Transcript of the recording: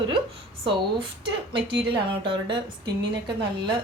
ഒരു സോഫ്റ്റ് മെറ്റീരിയലാണ് കേട്ടോ. അവരുടെ സ്കിന്നിനൊക്കെ നല്ല